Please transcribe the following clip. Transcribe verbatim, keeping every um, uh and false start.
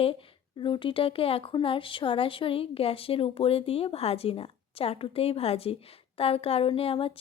রুটিটাকে এখন আর সরাসরি গ্যাসের উপরে দিয়ে ভাজি না, চাটুতেই ভাজি। তার কারণে আমার।